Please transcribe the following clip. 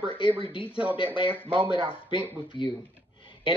Every detail of that last moment I spent with you. And